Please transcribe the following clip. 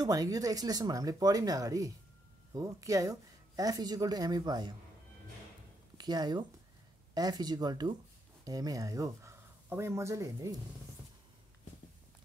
यो भनेको यो त एक्सेलेरेसन भनेर हामीले पढ्यौँ नि अगाडि हो। के आयो? F is equal to MA पो आयो। के आयो? F is equal to MA आयो। अब यहाँ मजाले हेर्ने है।